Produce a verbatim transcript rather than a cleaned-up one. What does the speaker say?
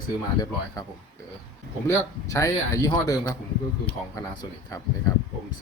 ซื้อมาเรียบร้อยครับผมเดี๋ยวผมเลือกใช้อ่ายี่ห้อเดิมครับผมก็คือของ Panasonic ครับนี่ครับผม